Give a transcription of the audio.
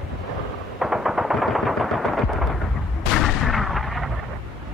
(no speech)